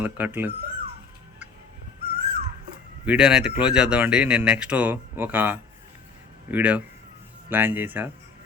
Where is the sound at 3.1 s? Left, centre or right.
Centre.